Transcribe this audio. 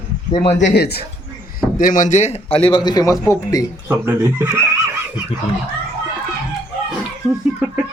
ते म्हणजे हेच, ते म्हणजे अलिबागची फेमस पोपटी. संपलेली.